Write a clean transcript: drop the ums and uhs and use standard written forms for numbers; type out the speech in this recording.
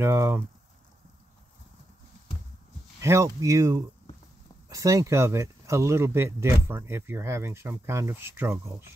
help you think of it a little bit different if you're having some kind of struggles.